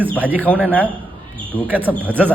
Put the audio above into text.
भाजी खाऊन आहे ना डोक्याचं भज.